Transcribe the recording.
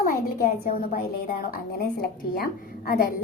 മൈൻഡിൽ ക്യാച്ച് ആവുന്ന പൈൽ ഏതാണോ അങ്ങനെ സെലക്ട് ചെയ്യാം. അതല്ല.